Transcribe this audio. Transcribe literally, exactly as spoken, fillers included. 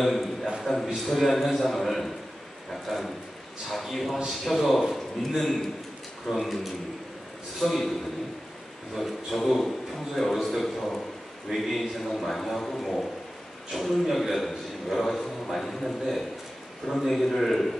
약간 미스터리한 현상을 약간 자기화 시켜서 믿는 그런 습성이 있거든요. 그래서 저도 평소에 어렸을 때부터 외계인 생각 많이 하고 뭐 초능력이라든지 뭐 여러 가지 생각 많이 했는데 그런 얘기를.